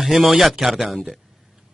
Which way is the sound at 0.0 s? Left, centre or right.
Centre.